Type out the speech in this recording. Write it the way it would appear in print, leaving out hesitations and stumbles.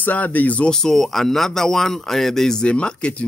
There is also another one. There is a market.